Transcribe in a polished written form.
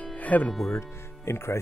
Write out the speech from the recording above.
heavenward in Christ.